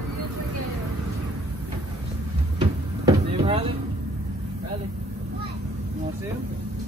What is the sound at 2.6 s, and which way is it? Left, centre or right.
Vehicle, centre.